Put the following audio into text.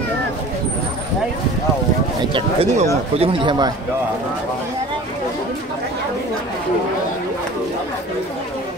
Này chặt cứng luôn cô chú anh chị em ơi.